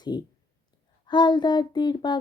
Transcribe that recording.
হালদারদের।